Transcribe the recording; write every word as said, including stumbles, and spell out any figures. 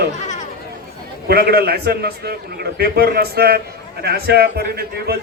कुणाकडे लायसन नसतं, कुणाकडे पेपर नसतात आणि अशा परीने त्रिबल.